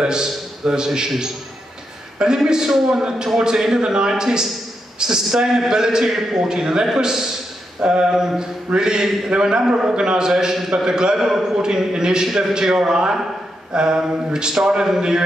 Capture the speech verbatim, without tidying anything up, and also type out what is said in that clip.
Those, those issues. And then we saw in the, towards the end of the nineties, sustainability reporting, and that was um, really, there were a number of organizations, but the Global Reporting Initiative, G R I, um, which started in the U